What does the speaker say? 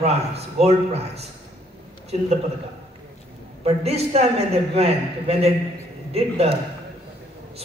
Prize, gold prize, ಚಿನ್ನದ ಪದಕ. But this time when they went, when they did the